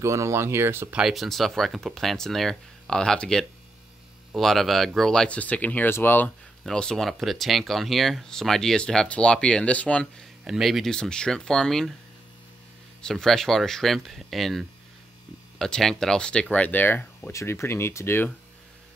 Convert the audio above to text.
Going along here, so pipes and stuff where I can put plants in there. I'll have to get a lot of grow lights to stick in here as well. And I also want to put a tank on here. So my idea is to have tilapia in this one and maybe do some shrimp farming, some freshwater shrimp in a tank that I'll stick right there, which would be pretty neat to do.